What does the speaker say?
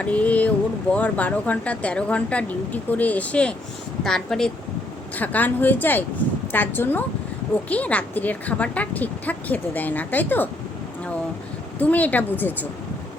আরে ওর বর 12 ঘন্টা 13 ঘন্টা ডিউটি করে এসে তারপরে থাকান হয়ে যায়, তার জন্য ওকে রাত্রিরের খাবারটা ঠিকঠাক খেতে দেয় না, তাই তো? ও, তুমি এটা বুঝেছো।